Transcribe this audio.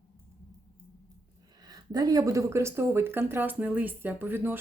Далі я буду використовувати контрастне листя по відношенню.